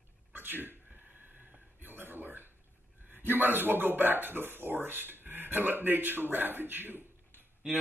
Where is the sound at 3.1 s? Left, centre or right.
Right.